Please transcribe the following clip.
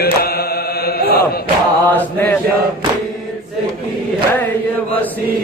अब्बास ने शब्बीर से की है ये वसीयत।